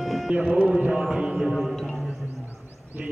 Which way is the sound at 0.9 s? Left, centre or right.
Centre.